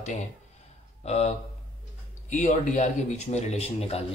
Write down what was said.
हैं ई और dr के बीच में रिलेशन निकालने।